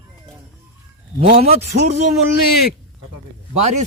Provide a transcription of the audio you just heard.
মোহাম্মদ সূর্য মল্লিক, বাড়ি।